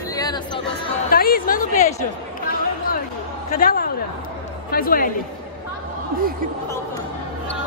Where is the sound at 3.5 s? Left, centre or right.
Left.